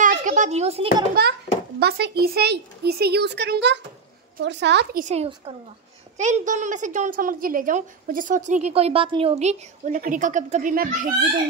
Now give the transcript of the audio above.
आज के बाद यूज़ नहीं करूँगा, बस इसे यूज़ करूँगा और साथ इसे यूज़ करूँगा। तो इन दोनों में से जौन सा मर्जी ले जाऊँ, मुझे सोचने की कोई बात नहीं होगी। वो लकड़ी का कभी कभी मैं भेज भी दूँगा।